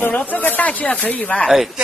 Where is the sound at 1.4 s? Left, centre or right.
Centre.